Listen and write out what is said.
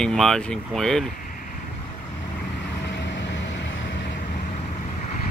Imagem com ele.